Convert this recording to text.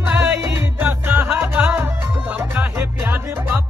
माई दशहरा, तब काहे प्यार।